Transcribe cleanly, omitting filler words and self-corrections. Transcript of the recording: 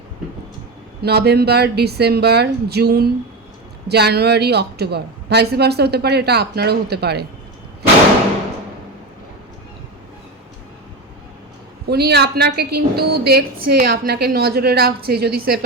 November, December, June, January, October, vice versa হতে পারে, এটা আপনারও হতে পারে। উনি আপনাকে কিন্তু দেখছে, আপনাকে নজরে রাখছে। যদি